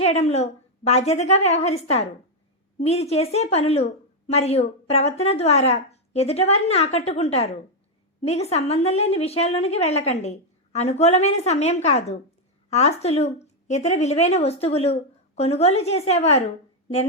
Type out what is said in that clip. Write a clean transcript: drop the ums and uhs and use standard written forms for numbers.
చేయడంలో బాధ్యతగా వ్యవహరిస్తారు. మీరు చేసే పనులు మరియు ప్రవర్తన ద్వారా ఎదుటివారిని ఆకట్టుకుంటారు. మీకు సంబంధం లేని విషయాల్లోనికి వెళ్ళకండి. అనుకూలమైన సమయం కాదు. ఆస్తులు, ఇతర విలువైన వస్తువులు కొనుగోలు చేసేవారు.